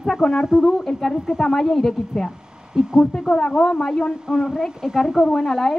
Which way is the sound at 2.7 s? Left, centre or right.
Centre.